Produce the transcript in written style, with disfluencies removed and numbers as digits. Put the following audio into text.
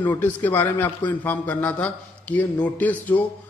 notice के बारे में आपको इन्फॉर्म करना था कि ये नोटिस जो